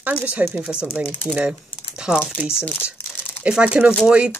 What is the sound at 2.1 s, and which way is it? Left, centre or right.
Speech, centre.